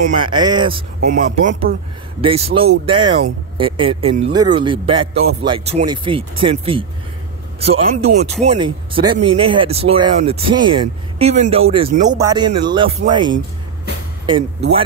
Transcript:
On my ass, on my bumper, they slowed down and literally backed off like 20 feet, 10 feet. So I'm doing 20, so that means they had to slow down to 10, even though there's nobody in the left lane. And why